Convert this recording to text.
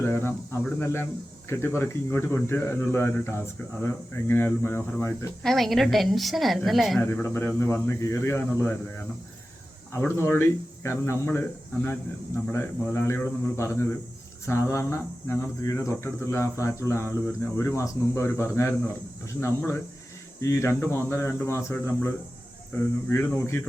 കാരണം അവിടെ നിന്നെല്ലാം കെട്ടിപ്പറക്കി ഇങ്ങോട്ട് കൊണ്ടുവരിക എന്നുള്ളതായിരുന്നു ടാസ്ക്. അത് എങ്ങനെയായാലും മനോഹരമായിട്ട്. അത് ഭയങ്കര ടെൻഷനായിരുന്നു അല്ലേ? ടെൻഷനായിരുന്നു. ഇവിടം വരെ ഒന്ന് വന്ന് കയറുക എന്നുള്ളതായിരുന്നു. കാരണം അവിടുന്ന് ഓൾറെഡി, കാരണം നമ്മൾ എന്നാൽ നമ്മുടെ മുതലാളിയോട് നമ്മൾ പറഞ്ഞത്, സാധാരണ ഞങ്ങളുടെ വീടിന് തൊട്ടടുത്തുള്ള ആ ഫ്ലാറ്റിലുള്ള ആൾ പറഞ്ഞ ഒരു മാസം മുമ്പ് അവർ പറഞ്ഞായിരുന്നു പറഞ്ഞു. പക്ഷെ നമ്മൾ ഈ 1.5-2 മാസമായിട്ട് നമ്മൾ വീട് നോക്കിയിട്ടുണ്ട്.